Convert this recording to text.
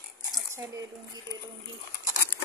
अच्छा ले लूँगी, ले लूँगी।